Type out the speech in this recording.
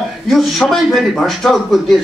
यो सबै फेरि भ्रष्टहरूको देश।